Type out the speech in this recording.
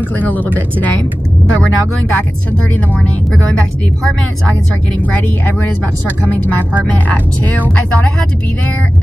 A little bit today, but we're now going back. It's 10:30 in the morning. We're going back to the apartment so I can start getting ready. Everyone is about to start coming to my apartment at 2. I thought I had to be there.